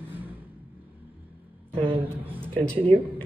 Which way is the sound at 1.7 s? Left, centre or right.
Right.